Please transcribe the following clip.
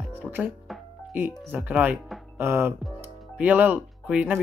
Slučaj. I za kraj PLL koji ne bi.